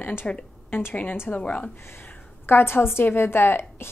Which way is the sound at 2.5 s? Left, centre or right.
Left.